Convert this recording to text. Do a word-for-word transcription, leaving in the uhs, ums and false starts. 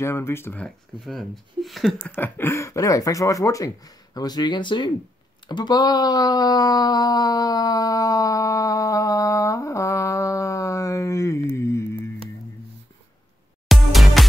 German booster packs, confirmed. But anyway, thanks very much for watching, and we'll see you again soon. Bye-bye!